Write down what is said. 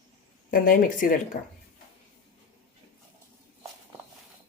നന്നായി മിക്സ് ചെയ്തെടുക്കാം.